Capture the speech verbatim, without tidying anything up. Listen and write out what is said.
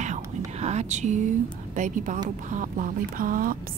Wow, and Hi-Chew, baby bottle pop lollipops.